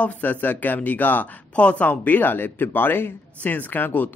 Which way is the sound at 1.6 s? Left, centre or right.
Left.